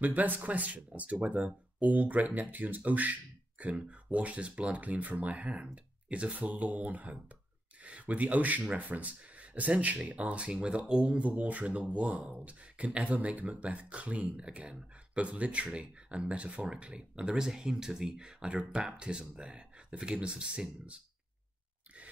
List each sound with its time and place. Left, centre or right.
0.0 s speech: right